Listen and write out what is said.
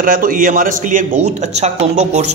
रहा है तो EMRS के लिए एक बहुत अच्छा कॉम्बो कोर्स।